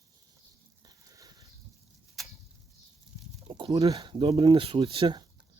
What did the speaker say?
Кури добре несуться.